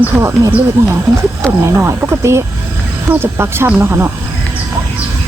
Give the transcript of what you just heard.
เพาะเม็ดหรือว่าอีหยังเพิ่นคือต้นน้อยๆปกติ เฮาจะปักชำเนาะค่ะเนาะ